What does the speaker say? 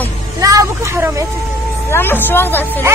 لا أبوك حرامية. لا مش واخده الفلوس.